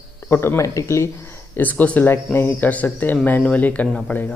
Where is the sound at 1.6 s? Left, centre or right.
Left.